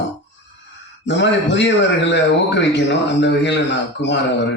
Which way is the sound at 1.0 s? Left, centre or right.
Left.